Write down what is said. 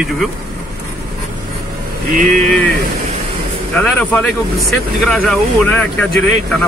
Viu? E galera, eu falei que o centro de Grajaú, né, aqui à direita, na